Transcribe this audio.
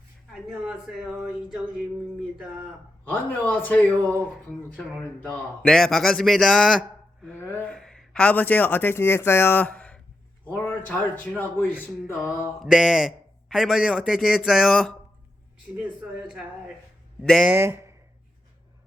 안녕하세요. 이정림입니다. 안녕하세요. 강채원입니다. 네, 반갑습니다. 네, 할아버지 어떻게 지냈어요? 오늘 잘 지나고 있습니다. 네. 할머니 어떻게 지냈어요? 지냈어요, 잘. 네.